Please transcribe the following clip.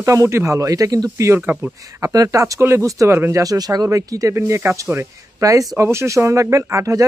মোটামুটি ভালো। এটা কিন্তু পিওর কাপড়, আপনারা টাচ করলে বুঝতে পারবেন যে আসলে সাগর ভাই কি টাইপের নিয়ে কাজ করে। প্রাইস অবশ্যই স্মরণ রাখবেন ৮,০০০।